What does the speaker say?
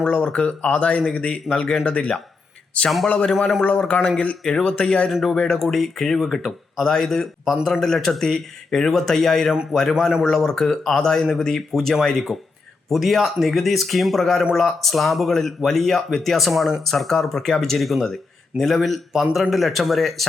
ഉള്ളവർക്ക് ആദായ നികുതി നൽകേണ്ടതില്ല. ശമ്പള വരുമാനമുള്ളവർക്കാണെങ്കിൽ 75,000 രൂപയുടെ കൂടി കിഴിവ് കിട്ടും. അതായത് 12,75,000 വരുമാനമുള്ളവർക്ക് ആദായ നികുതി പൂജ്യമായിരിക്കും. പുതിയ നികുതി സ്കീം പ്രകാരമുള്ള സ്ലാബുകളിൽ വലിയ വ്യത്യാസമാണ് സർക്കാർ പ്രഖ്യാപിച്ചിരിക്കുന്നത്. നിലവിൽ 12 ലക്ഷം വരെ.